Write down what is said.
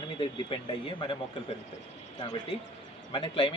మీద డిపెండ్ అయ్యే మన మొక్కలు పెరుగుతాయి. కాబట్టి మన క్లైమేట్.